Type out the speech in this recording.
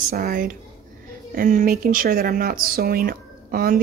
Side and making sure that I'm not sewing on.